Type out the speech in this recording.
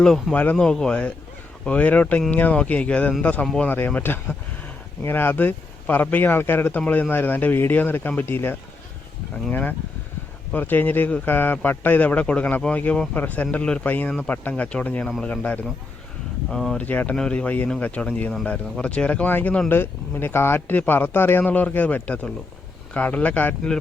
മരം നോക്കുക, ഉയരോട്ട് ഇങ്ങനെ നോക്കി നിൽക്കുക, അതെന്താ സംഭവം എന്നറിയാൻ പറ്റാ. ഇങ്ങനെ അത് പറപ്പിക്കുന്ന ആൾക്കാരുടെ അടുത്ത് നമ്മൾ ചെന്നായിരുന്നു. അതിന്റെ വീഡിയോ ഒന്നും എടുക്കാൻ പറ്റിയില്ല. അങ്ങനെ കുറച്ച് കഴിഞ്ഞിട്ട് പട്ടം ഇത് എവിടെ കൊടുക്കണം. അപ്പോൾ നോക്കിയപ്പോൾ സെൻറ്ററിലൊരു പയ്യൻ നിന്ന് പട്ടം കച്ചവടം ചെയ്യണം നമ്മൾ കണ്ടായിരുന്നു. ഒരു ചേട്ടനും ഒരു പയ്യനും കച്ചവടം ചെയ്യുന്നുണ്ടായിരുന്നു. കുറച്ച് പേരൊക്കെ വാങ്ങിക്കുന്നുണ്ട്. പിന്നെ കാറ്റ് പറത്തറിയാന്നുള്ളവർക്കേ അത് പറ്റത്തുള്ളൂ. കടലിലെ കാറ്റിലൊരു.